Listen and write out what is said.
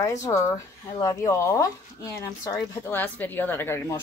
Guys, I love you all, and I'm sorry about the last video that I got emotional.